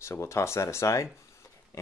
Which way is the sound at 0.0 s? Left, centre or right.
Left.